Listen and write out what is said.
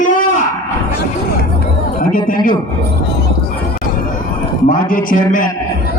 Okay, thank you. మాజీ chairman.